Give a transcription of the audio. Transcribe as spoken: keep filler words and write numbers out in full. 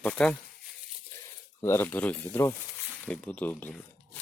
Пока. Зараз беру відро і буду.